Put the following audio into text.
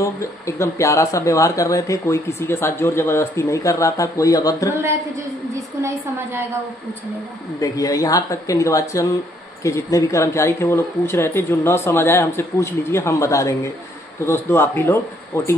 लोग एकदम प्यारा सा व्यवहार कर रहे थे, कोई किसी के साथ जोर जबरदस्ती नहीं कर रहा था, कोई अभद्र बोल रहे थे जो जिसको नहीं समझ आएगा वो पूछ लेगा। देखिए, यहाँ तक के निर्वाचन के जितने भी कर्मचारी थे वो लोग पूछ रहे थे, जो न समझ आए हमसे पूछ लीजिए, हम बता देंगे। तो दोस्तों आप भी लोग वोटिंग।